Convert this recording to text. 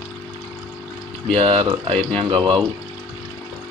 Biar airnya nggak bau.